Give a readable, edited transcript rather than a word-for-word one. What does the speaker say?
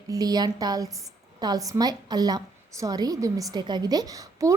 Lyon ಟಾಲ್ಸ್ಮೈ ಅಲ್ಲ, ಸಾರಿ, ಇದು mistake ಆಗಿದೆ.